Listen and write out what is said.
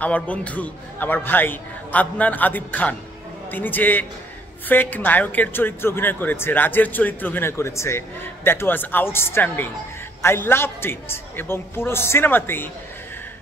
আমার বন্ধু, আমার ভাই আদনান আদিব খান, তিনি যে ফেক নায়কের চরিত্র অভিনয় করেছে, রাজের চরিত্র অভিনয় করেছে, that was outstanding, I loved it. এবং পুরো সিনেমাতেই।